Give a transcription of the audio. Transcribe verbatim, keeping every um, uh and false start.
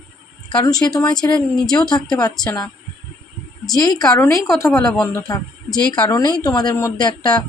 কারণ সে তোমায় ছেড়ে নিজেও থাকতে পারছে না। যেই কারণেই কথা বলা বন্ধ থাক, যেই কারণেই তোমাদের মধ্যে একটা।